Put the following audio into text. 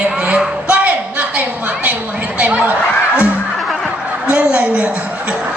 ก็เห็นนะเต็มอ่ะเต็มอะเห็นเต็มหมด เล่นอะไรเนี่ย